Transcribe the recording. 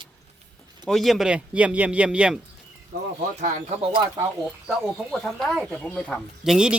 โอ้เยี่ยมไปเลย เยี่ยมเยี่ยมเยี่ยมเยี่ยม แล้วก็พอทานเขาบอกว่าเตาอบเตาอบผมก็ทำได้ แต่ผมไม่ทำ อย่างนี้ดี